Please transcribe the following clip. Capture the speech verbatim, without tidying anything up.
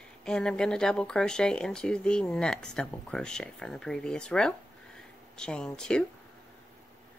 And I'm gonna double crochet into the next double crochet from the previous row. Chain two.